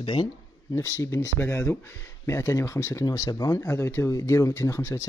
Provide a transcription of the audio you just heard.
نفس الشيء بالنسبة لهذو 275، هذو يديروا 295.